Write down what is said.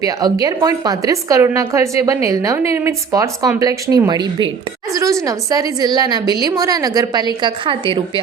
11.35 કરોડના ખર્ચે બનેલ નવનિર્મિત સ્પોર્ટ્સ કોમ્પ્લેક્ષની મળી ભેટ. આજ રોજ નવસારી જિલ્લાના બિલીમોરા નગરપાલિકા ખાતે રૂપિયા.